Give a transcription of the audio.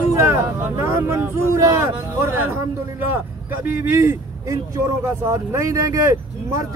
है, नामंजूर है और अल्हम्दुलिल्लाह कभी भी इन चोरों का साथ नहीं देंगे। मर।